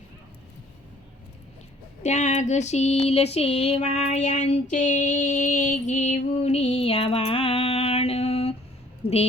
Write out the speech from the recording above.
त्यागशील सेवा यांचे घेऊन बाण.